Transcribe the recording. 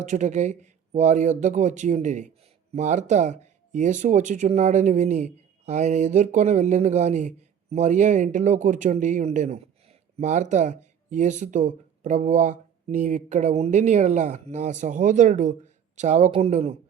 ఓదార్చుటకై వారి యొద్దకు వచ్చియుండిరి. మార్త యేసు వచ్చుచున్నాడని విని ఆయన ఎదుర్కొన వెళ్ళెను గాని మరియ ఇంటిలో కూర్చుండి ఉండెను. మార్త యేసుతో, ప్రభువా, నీవిక్కడ ఉండిన యెడల నా సహోదరుడు చావకుండును.